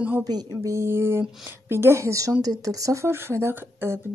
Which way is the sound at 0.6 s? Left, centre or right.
Right.